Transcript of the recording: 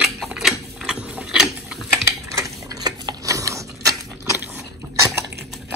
(no speech)